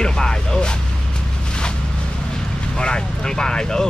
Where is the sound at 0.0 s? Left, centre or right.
Centre.